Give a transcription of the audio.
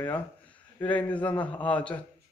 Ürəyinizdə nə hacət.